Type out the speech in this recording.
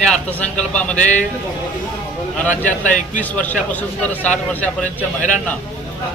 या अर्थसंकल्पामध्ये राज्यातल्या 21 वर्षापासून तर 60 वर्षापर्यंतच्या महिलांना.